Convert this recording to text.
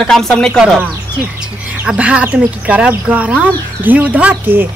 काम सब नहीं करब। ठीक छै। आ भात में की करब, गरम घी धऽ के।